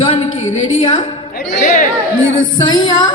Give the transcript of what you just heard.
యుద్ధానికి రెడీయా? మీరు సయ్యా?